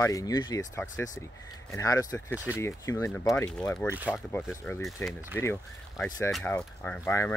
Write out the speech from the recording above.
And usually it's toxicity. And how does toxicity accumulate in the body? Well, I've already talked about this earlier today in this video. I said how our environment